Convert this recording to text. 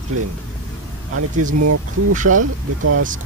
And it is more crucial because